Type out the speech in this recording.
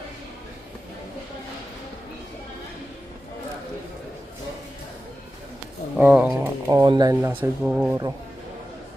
Oo, online lang siguro.